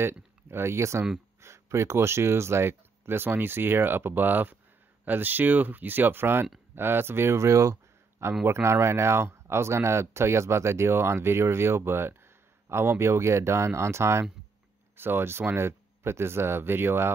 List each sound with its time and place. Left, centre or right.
0.0 s speech: right